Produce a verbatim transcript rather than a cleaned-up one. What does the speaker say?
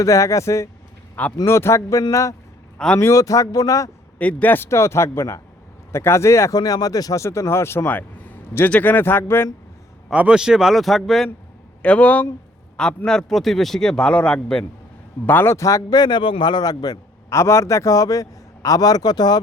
দেখা গেছে আপনিও থাকবেন না, আমিও থাকবো না, এই দেশটাও থাকবে না। তা কাজেই এখনই আমাদের সচেতন হওয়ার সময়। যে যেখানে থাকবেন অবশ্যই ভালো থাকবেন এবং আপনার প্রতিবেশীকে ভালো রাখবেন, ভালো থাকবেন এবং ভালো রাখবেন। আবার দেখা হবে, আবার কথা হবে।